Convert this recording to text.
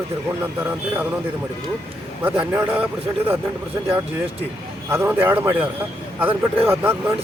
ತಿರ್ಕೊಂಡ ನಂತರ ಅಂತೇಳಿ ಅದನ್ನೊಂದು ಇದು ಮಾಡಿದ್ರು. ಮತ್ತು 12% ಇದು 18% ಎರಡು GST ಅದನ್ನೊಂದು ಎರಡು ಮಾಡ್ಯಾರ. ಅದನ್ನು ಬಿಟ್ಟರೆ 14.